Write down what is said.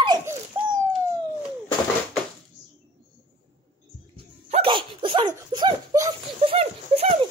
It! Okay, we found it. We found it. We found it. We found it. We found it.